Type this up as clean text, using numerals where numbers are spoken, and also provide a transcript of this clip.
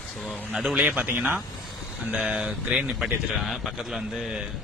So நடுவுலேயே பார்த்தீங்கன்னா அந்த crane நிப்பாட்டி வச்சிருக்காங்க. பக்கத்தில் வந்து